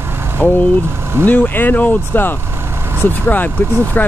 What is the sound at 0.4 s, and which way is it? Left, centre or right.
Speech, left.